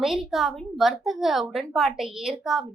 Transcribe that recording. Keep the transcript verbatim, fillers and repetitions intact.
அமெரிக்காவின் வர்த்தக உடன்பாட்டை ஏற்காவிட்டால்.